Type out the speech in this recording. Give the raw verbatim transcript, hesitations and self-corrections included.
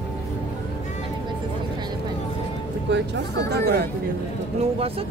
Такое часто фотографии. Ну, у вас.